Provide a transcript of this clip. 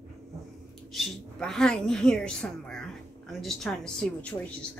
She's behind here somewhere. I'm just trying to see which way she's